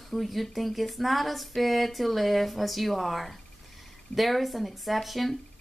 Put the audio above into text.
who you think is not as fit to live as you are. There is an exception.